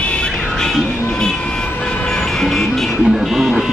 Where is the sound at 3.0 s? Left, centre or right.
Centre.